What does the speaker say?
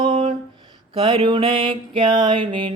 കരുണയ്ക്കായി.